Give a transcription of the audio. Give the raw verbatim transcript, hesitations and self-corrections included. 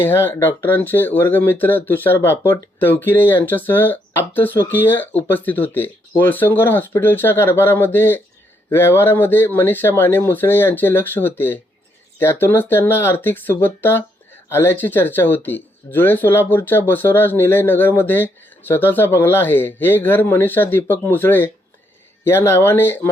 नेहा, डॉक्टरांचे वर्गमित्र तुषार बापट तौकिरे यांच्यासह आप्तस्वकीय उपस्थित होते. वळसंगकर हॉस्पिटलच्या कारभारामध्ये, व्यवहारामध्ये मनीषा माने मुसळे यांचे लक्ष होते. त्यातूनच त्यांना आर्थिक सुबत्ता आल्याची चर्चा होती. जुळे सोलापूरच्या बसवराज निलय नगरमध्ये स्वतःचा बंगला आहे. हे घर मनीषा दीपक मुसळे या नावाने.